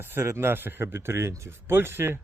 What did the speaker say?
Серед наших абітурієнтів з Польщі.